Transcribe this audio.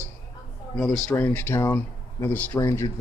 Another strange town, another strange adventure.